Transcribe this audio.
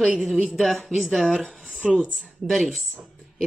With their fruits, berries.